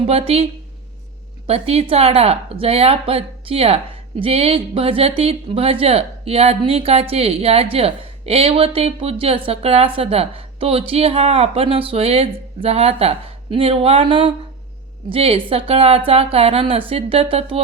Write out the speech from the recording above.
पती चाडा जयापचिया. जे भजती भज याज्ञिकाचे याज्य एव ते पूज्य सकळा सदा. तोची हा आपण स्वये जाहता. निर्वाण जे सकळाचा कारण सिद्ध तत्व.